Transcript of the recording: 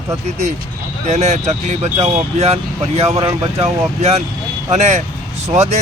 થતી હતી તેને ચકલી બચાવો અભિયાન, પર્યાવરણ બચાવો અભિયાન અને સ્વદેશ.